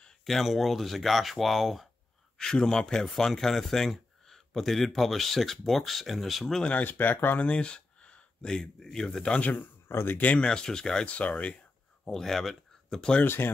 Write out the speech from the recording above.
Gamma World is a gosh wow, shoot 'em up, have fun kind of thing. But they did publish 6 books, and there's some really nice background in these. You have the dungeon, or the Game Master's Guide, sorry, old habit. The Player's